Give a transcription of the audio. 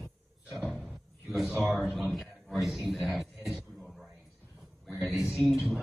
So, QSR is one of the categories seems to have its head screwed on right, where they seem to